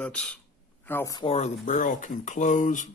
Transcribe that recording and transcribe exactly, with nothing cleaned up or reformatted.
That's how far the barrel can close.